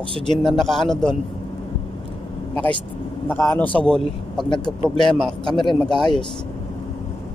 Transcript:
Oxygen na nakaano doon, nakaano sa wall, pag nagka-problema, kami rin mag-aayos.